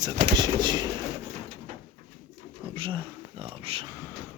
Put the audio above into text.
Tak siedzi. Dobrze, dobrze.